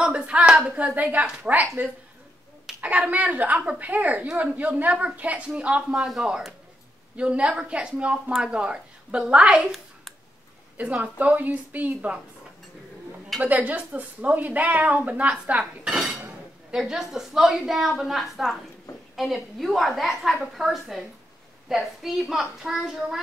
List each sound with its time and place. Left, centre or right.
0.0 s a woman's voice: centre
10.8 s a woman's voice: right
13.4 s a woman's voice: right; by 23.1 s centre